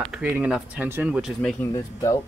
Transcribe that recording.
Creating enough tension, which is making this belt